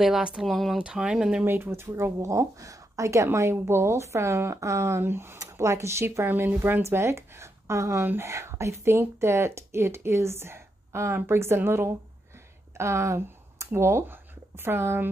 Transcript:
They last a long, long time, and they're made with real wool. I get my wool from Blackett Sheep Farm in New Brunswick. I think that it is Briggs and Little wool from